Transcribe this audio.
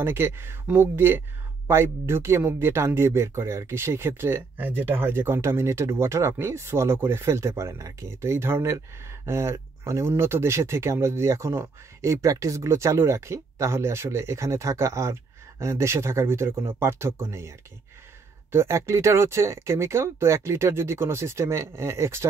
অনেকে মুখ দিয়ে পাইপ ঢুকিয়ে মুখ দিয়ে টান দিয়ে বের করে আর কি। সেই ক্ষেত্রে যেটা হয় যে কন্টামিনেটেড ওয়াটার আপনি সোয়ালো করে ফেলতে পারেন আর কি। তো এই ধরনের মানে উন্নত দেশে থেকে আমরা যদি এখনও এই প্র্যাকটিসগুলো চালু রাখি, তাহলে আসলে এখানে থাকা আর দেশে থাকার ভিতরে কোনো পার্থক্য নেই আর কি। তো 1 লিটার হচ্ছে কেমিক্যাল। তো 1 লিটার যদি কোনো সিস্টেমে এক্সট্রা।